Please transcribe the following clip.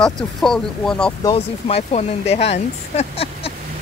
Not to fall one of those with my phone in the hands.